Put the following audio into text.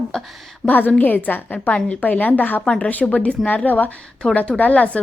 भाजून घ्यायचा, कारण पहिल्यांदा हा पांढरा शुभ्र दिसणारा रवा थोडा थोडा लालसर.